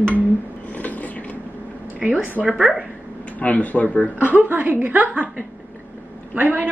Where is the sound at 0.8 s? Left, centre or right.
Left.